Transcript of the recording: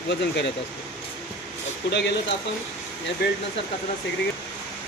वजन करत असतो. पुढं गेलं तर आपण या बेल्टनुसार कचरा सेग्रिगेट.